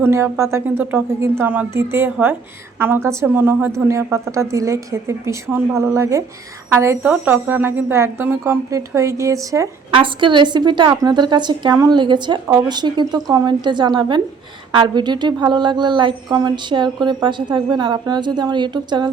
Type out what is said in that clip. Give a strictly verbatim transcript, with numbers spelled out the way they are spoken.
ধনিয়া পাতা কিন্তু টকে কিন্তু আমার দিতে হয়। আমার কাছে মনে হয় ধনিয়া পাতাটা দিলে খেতে ভীষণ ভালো লাগে। আর এই তো টক রান্না কিন্তু একদমই কমপ্লিট হয়ে গিয়েছে। আজকের রেসিপিটা আপনাদের কাছে কেমন লেগেছে অবশ্যই কিন্তু কমেন্টে জানাবেন। আর ভিডিওটি ভালো লাগলে like, comment, share করে পাশে থাকবেন। আর আপনারা যদি আমার ইউটিউব চ্যানেল